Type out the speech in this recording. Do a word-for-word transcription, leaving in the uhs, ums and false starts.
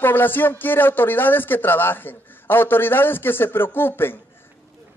Población quiere autoridades que trabajen, autoridades que se preocupen.